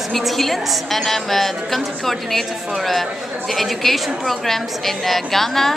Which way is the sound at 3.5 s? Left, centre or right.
Centre.